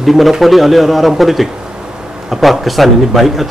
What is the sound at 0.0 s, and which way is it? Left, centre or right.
A man's voice, centre.